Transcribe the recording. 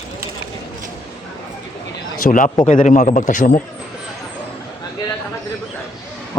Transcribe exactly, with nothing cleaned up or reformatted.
So lapo kay diri mga kabagtak sa lamok.